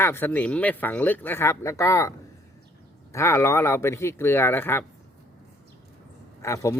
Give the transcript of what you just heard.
าบสนิมไม่ฝังลึกนะครับ แล้วก็ ถ้าล้อเราเป็นขี้เกลือนะครับ ผม